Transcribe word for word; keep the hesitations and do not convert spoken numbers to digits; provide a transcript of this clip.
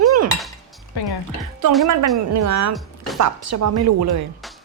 เป็นไง ตรงที่มันเป็นเนื้อสับใช่ปะไม่รู้เลย